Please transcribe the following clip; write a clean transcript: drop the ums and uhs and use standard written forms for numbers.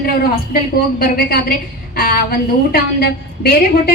ಅವರು ಹಾಸ್ಪಿಟಲ್ಗೆ ಹೋಗಿ ಬರ್ಬೇಕಾದ್ರೆ ಒಂದು ಊಟ ಒಂದು ಬೇರೆ ಹೋಟೆಲ್.